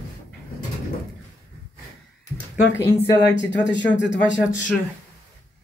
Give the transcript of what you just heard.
Rok instalacji 2023.